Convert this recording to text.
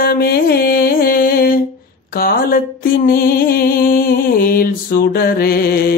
காலத்தினீல் சுடரே.